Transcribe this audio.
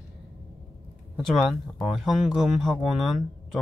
하지만 현금하고는 좀.